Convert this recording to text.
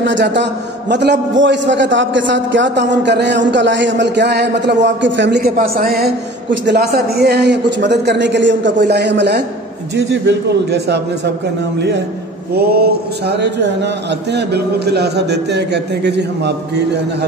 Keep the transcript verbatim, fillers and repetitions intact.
करना चाहता, मतलब वो इस वक्त आपके साथ क्या तआवुन कर रहे हैं, उनका लाहे अमल क्या है? मतलब वो आपकी फैमिली के पास आए हैं, कुछ दिलासा दिए हैं या कुछ मदद करने के लिए उनका कोई लाहे अमल है? जी जी बिल्कुल, जैसा आपने सबका नाम लिया है वो सारे जो है ना आते हैं, बिल्कुल दिलासा देते हैं, कहते हैं कि जी हम आपकी जो है ना।